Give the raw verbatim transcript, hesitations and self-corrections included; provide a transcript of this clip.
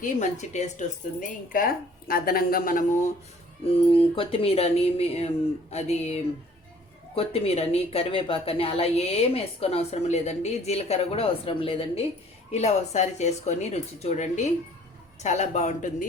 మంచి టేస్ట్ వస్తుంది. ఇంకా అదనంగా మనము కొత్తిమీరని, అది కొత్తిమీరని, కరివేపాకని అలా ఏం వేసుకొని అవసరం లేదండి. జీలకర్ర కూడా అవసరం లేదండి. ఇలా ఒకసారి చేసుకొని రుచి చూడండి, చాలా బాగుంటుంది.